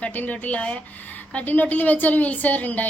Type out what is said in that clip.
കട്ടിൻ തൊട്ടിൽ വെച്ചൊരു wheel chair ഉണ്ടായി.